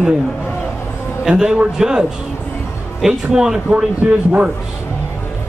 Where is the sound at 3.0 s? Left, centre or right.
Centre.